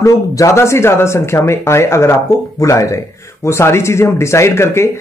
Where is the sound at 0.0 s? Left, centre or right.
Left.